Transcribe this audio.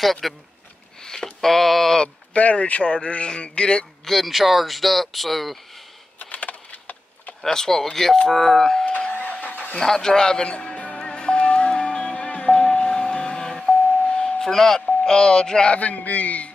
Up the battery chargers and get it good and charged up. So that's what we get for not driving. For not driving the